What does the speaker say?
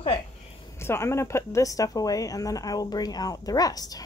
Okay, so I'm going to put this stuff away and then I will bring out the rest.